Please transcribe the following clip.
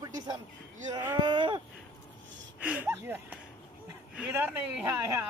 इधर नहीं, यहाँ।